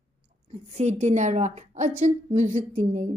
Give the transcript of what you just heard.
CD-ROM açın, müzik dinleyin.